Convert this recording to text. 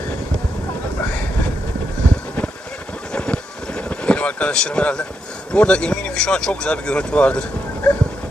Benim arkadaşlarım herhalde. Bu arada eminim ki şu an çok güzel bir görüntü vardır.